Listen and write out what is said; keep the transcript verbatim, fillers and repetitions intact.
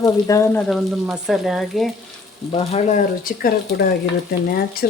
ವಿಧಾನದ ಒಂದು ಮಸಾಲೆ, ಹಾಗೆ ಬಹಳ ರುಚಿಕರ ಕೂಡ ಆಗಿರುತ್ತೆ. ನ್ಯಾಚುರಲ್.